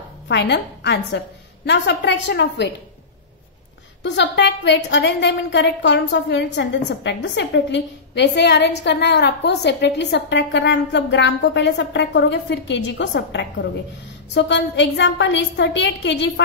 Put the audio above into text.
final answer. Now subtraction of weight. To subtract weights, arrange them in correct columns of units and then subtract the separately. वैसे ही arrange करना है और आपको separately subtract करना है, मतलब ग्राम को पहले सब्ट्रैक्ट करोगे फिर केजी को सब्ट्रैक्ट करोगे। So example is 38 kg.